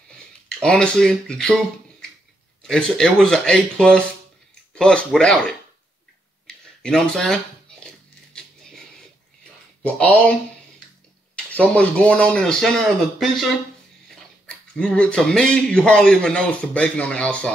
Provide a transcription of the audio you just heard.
Honestly, the truth, it was an A plus plus without it. You know what I'm saying? With all so much going on in the center of the pizza, to me, you hardly even notice the bacon on the outside.